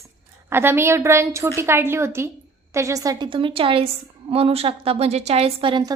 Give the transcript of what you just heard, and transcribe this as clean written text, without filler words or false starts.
आता मी ड्रॉइंग छोटी काढली होती, त्याच्यासाठी तुम्ही 40 म्हणू शकता, म्हणजे 40पर्यंत.